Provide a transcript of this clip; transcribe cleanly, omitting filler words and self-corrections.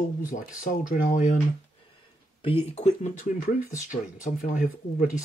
Tools like soldering iron, be it equipment to improve the stream, something I have already.